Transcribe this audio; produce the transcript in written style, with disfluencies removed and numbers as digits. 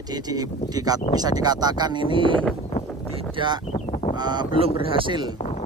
Jadi bisa dikatakan ini belum berhasil.